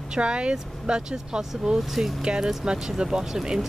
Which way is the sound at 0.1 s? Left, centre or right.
Right.